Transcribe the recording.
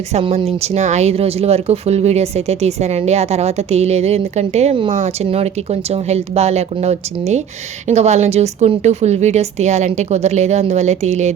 సంబంధించిన 5 రోజుల వరకు ఫుల్ వీడియోస్ అయితే తీశానండి. ఆ తర్వాత తీయలేదు, ఎందుకంటే మా చిన్నోడికి కొంచెం హెల్త్ బాగాలేకుండా వచ్చింది. ఇంకా వాళ్ళని చూసుకుంటూ ఫుల్ వీడియోస్ తీయాలంటే కుదరలేదు, అందువల్లే తీయలేదు.